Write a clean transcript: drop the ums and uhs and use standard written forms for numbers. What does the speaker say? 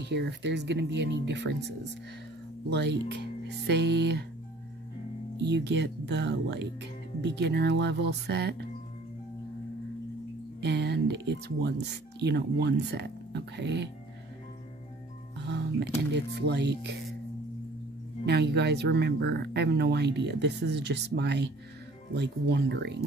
Here, if there's going to be any differences. Like, say you get the, like, beginner level set and it's one, you know, one set, okay? And it's like, now you guys remember, I have no idea. This is just my, like, wondering.